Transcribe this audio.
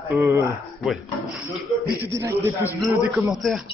Ouais. Mettez des likes, des pouces bleus, des commentaires.